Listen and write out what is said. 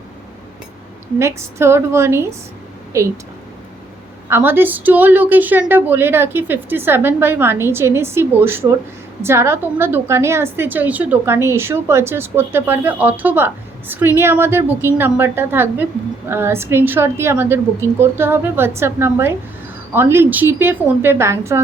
Next third one is এইটা। আমাদের store লোকেশনটা বলে রাখি, 57/1H, NSC Bose road. যারা তোমরা দোকানে আসতে চাইছো, দোকানে এসেও পারচেস করতে পারবে, অথবা স্ক্রিনে আমাদের বুকিং নাম্বারটা থাকবে, স্ক্রিনশট দিয়ে আমাদের বুকিং করতে হবে হোয়াটসঅ্যাপ নাম্বারে। Only GPay, PhonePe, bank.